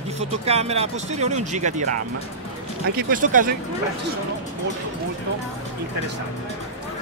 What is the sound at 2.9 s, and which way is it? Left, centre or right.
Speech, right.